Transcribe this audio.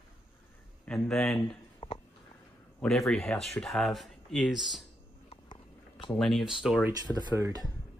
And then what every house should have is plenty of storage for the food.